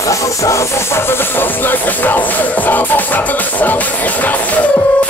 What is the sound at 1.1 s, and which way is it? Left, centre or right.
Music, left.